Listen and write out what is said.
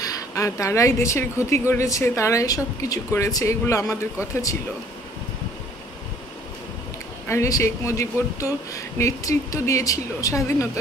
আর তারাই দেশের ক্ষতি করেছে, তারাই সব কিছু করেছে, এগুলো আমাদের কথা ছিল। আরে শেখ মুজিবুর তো নেতৃত্ব দিয়েছিল স্বাধীনতা।